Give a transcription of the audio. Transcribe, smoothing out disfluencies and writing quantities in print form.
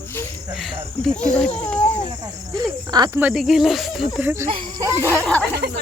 भीती वाटते, आतमध्ये गेलं असतं तर.